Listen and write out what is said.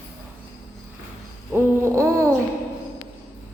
Oo.